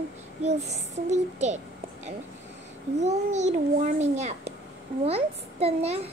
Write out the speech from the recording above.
you've sleeted them. You'll need warming up. Once the